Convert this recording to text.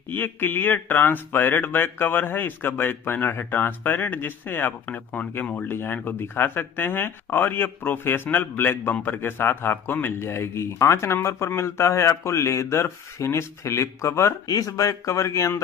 ये clear transparent back cover है। इसका बैक पैनल है ट्रांसपेरेंट, जिससे आप अपने फोन के मोल्ड डिजाइन को दिखा सकते हैं और ये professional black bumper के साथ आपको मिल जाएगी। 5 नंबर पर मिलता है आपको leather finish flip cover. इस बैक कवर के अंदर